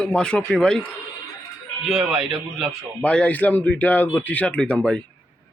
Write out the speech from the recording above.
মাস আপনি ভাই? জি ভাই, এটা good luck show. ভাই, আইসলাম দুইটা টি শার্ট লইতাম ভাই।